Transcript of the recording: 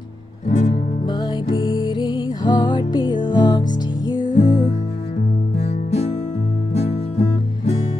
My beating heart belongs to you.